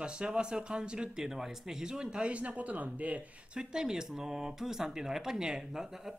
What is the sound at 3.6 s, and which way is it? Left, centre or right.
Speech, centre.